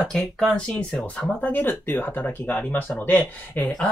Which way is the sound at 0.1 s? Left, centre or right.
Centre.